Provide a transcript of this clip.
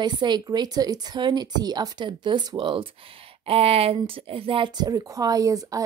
I say, greater eternity after this world, and that requires